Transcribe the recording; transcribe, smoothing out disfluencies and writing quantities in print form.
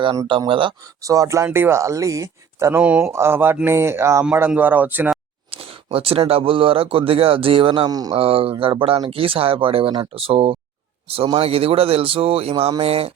అంటాం కదా. సో అట్లాంటివి అల్లి తను వాటిని అమ్మడం ద్వారా వచ్చిన డబ్బుల ద్వారా కొద్దిగా జీవనం గడపడానికి సహాయపడేవి అన్నట్టు. సో మనకి ఇది కూడా తెలుసు, ఇమామే.